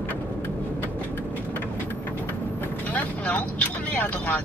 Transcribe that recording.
Maintenant, tournez à droite.